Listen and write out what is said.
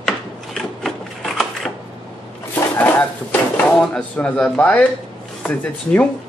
I have to put it on as soon as I buy it, since it's new.